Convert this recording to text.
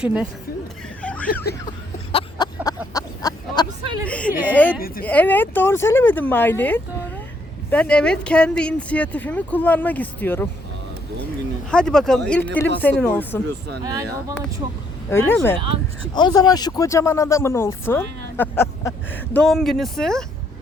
Ne? Doğru söyledin. Evet, doğru söylemedim mi Aylin? Doğru. Ben evet kendi inisiyatifimi kullanmak istiyorum. Aa, doğum günü. Hadi bakalım, ilk Ay, ne pasta dilim senin olsun. koyup duruyorsun anne ya. Yani o bana çok. Ben Öyle mi? şöyle al küçük O zaman şu kocaman adamın olsun. Aynen. Doğum günüsü.